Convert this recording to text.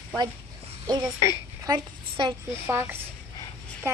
What in the 20th Century Fox.